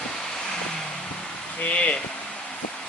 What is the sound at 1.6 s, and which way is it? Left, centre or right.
Speech, left.